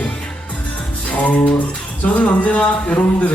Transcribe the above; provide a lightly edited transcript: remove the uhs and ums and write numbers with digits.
저는 언제나 여러분들의.